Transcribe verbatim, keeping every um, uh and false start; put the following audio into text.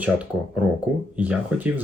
Початку року я хотів.